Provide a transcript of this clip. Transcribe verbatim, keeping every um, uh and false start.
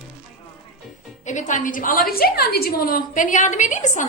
Evet anneciğim, alabilecek mi anneciğim onu? Ben yardım edeyim mi sana?